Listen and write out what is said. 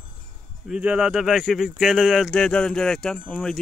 Videolarda belki bir gelir elde ederim diyerekten umut.